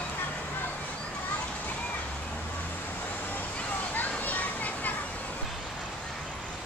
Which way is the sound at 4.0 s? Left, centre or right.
Left.